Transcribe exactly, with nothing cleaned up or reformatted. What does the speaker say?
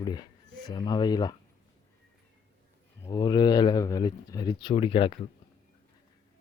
இப்படி செம வெயிலா ஊரே வெளி வெறிச்சோடி கிடக்குது.